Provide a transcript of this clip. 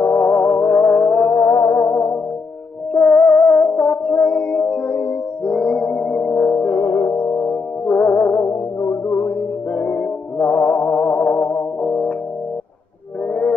Toți acei ce-i sunteți Domnului pe plac. Pe